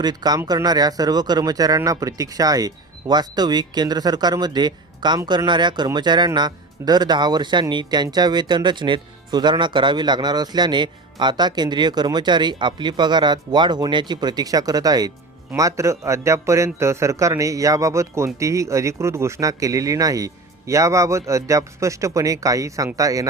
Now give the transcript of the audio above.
काम करणाऱ्या सर्व कर्मचाऱ्यांना प्रतीक्षा आहे. वास्तविक केंद्र सरकारमध्ये काम करणाऱ्या कर्मचाऱ्यांना दर 10 वर्षांनी त्यांच्या वेतन रचनेत सुधारणा करावी लागणार असल्याने आता केंद्रीय कर्मचारी आपली पगारात वाढ होण्याची प्रतीक्षा करत आहेत. मात्र अद्यापपर्यंत सरकारने याबाबत कोणतीही अधिकृत घोषणा केलेली नाही. याबाबत अद्याप स्पष्टपणे काही सांगता येणार.